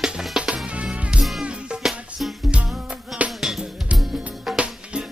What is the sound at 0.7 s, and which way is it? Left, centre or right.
Music, right.